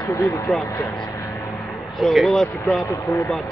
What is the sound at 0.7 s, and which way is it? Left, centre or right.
Speech, left.